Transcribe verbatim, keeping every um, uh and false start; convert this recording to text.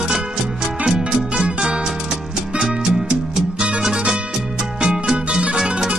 (no speech)